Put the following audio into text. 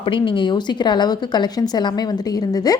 அப்படின்னு நீங்கள் யோசிக்கிற அளவுக்கு கலெக்ஷன்ஸ் எல்லாமே வந்துட்டு இருந்தது.